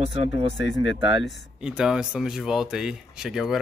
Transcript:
Mostrando pra vocês em detalhes. Então, estamos de volta aí. Cheguei agora.